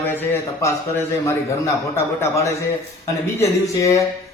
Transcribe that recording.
આવે છે, તપાસ કરે છે, મારી ઘરના ફોટા બોટા પાડે છે અને બીજે દિવસે.